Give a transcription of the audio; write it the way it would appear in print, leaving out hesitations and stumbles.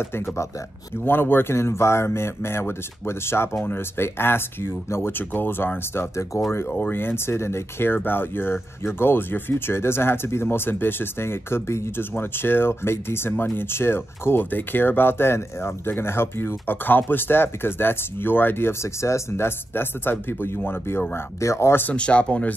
Think about that. You want to work in an environment, man, where the shop owners, they ask you, you know, what your goals are and stuff. They're goal oriented and they care about your goals, your future. It doesn't have to be the most ambitious thing. It could be you just want to chill, make decent money and chill. Cool. If they care about that and they're going to help you accomplish that, because that's your idea of success, and that's the type of people you want to be around. There are some shop owners